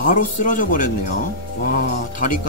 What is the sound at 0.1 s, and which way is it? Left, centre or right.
Speech, left.